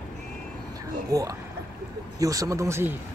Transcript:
哇，有什么东西？